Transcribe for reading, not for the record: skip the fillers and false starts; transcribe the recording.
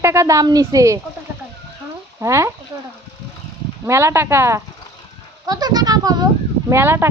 টাকা দাম নিছে। কত টাকা? হ্যাঁ, মেলা টাকা। কত টাকা কমো? মেলা টাকা।